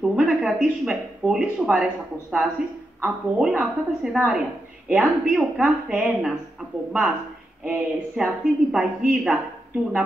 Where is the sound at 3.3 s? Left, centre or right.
Centre.